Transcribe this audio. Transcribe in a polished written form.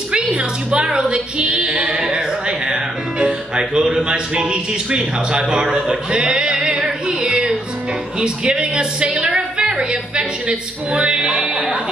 Greenhouse, you borrow the key. There I am. I go to my sweetie's greenhouse, I borrow the key. There he is. He's giving a sailor a very affectionate squeeze.